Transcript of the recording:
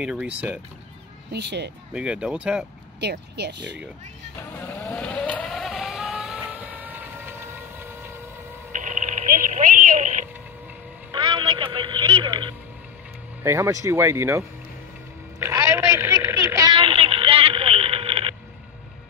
To reset. Reset. Maybe you got a double tap? There, yes. There you go. This radio is round like a bejeebers. Hey, how much do you weigh, do you know? I weigh 60 pounds exactly.